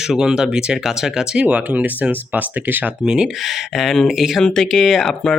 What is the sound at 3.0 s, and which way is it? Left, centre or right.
Speech, centre.